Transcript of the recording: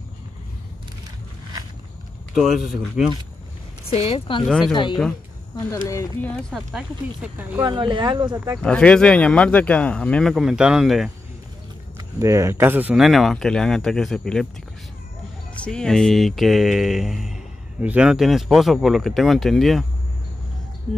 Todo eso se golpeó. Sí, es cuando se cayó. Cuando le dio ese ataque, sí se cayó. Cuando le da los ataques. Ah, fíjese, doña Marta, que a mí me comentaron del caso de su nene, ¿va? Que le dan ataques epilépticos. Sí, y que usted no tiene esposo, por lo que tengo entendido.